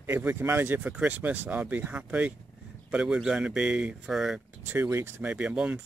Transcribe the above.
If we can manage it for Christmas, I'd be happy, but it would only be for 2 weeks to maybe a month.